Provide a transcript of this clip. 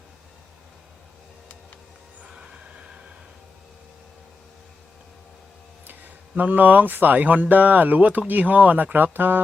น้องๆสาย Honda หรือว่าทุกยี่ห้อนะครับ ถ้า